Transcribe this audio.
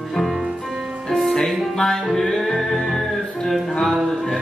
Es hängt mein Hüften halt.